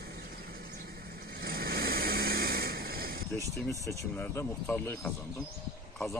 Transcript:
Geçtiğimiz seçimlerde muhtarlığı kazandım.